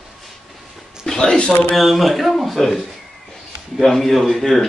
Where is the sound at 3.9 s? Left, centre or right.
Centre.